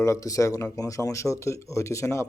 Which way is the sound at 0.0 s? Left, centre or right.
Left.